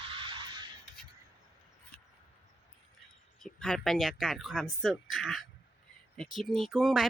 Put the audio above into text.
เก็บภาพบรรยากาศความสุขค่ะ แต่คลิปนี้กุ้งบาย